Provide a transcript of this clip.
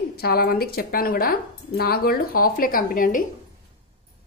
చాలా మందికి చెప్పాను కూడా, నా గోల్డ్ హాఫ్లే కంపెనీ అండి.